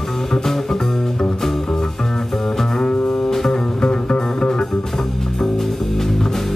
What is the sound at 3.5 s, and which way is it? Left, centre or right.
Music, left.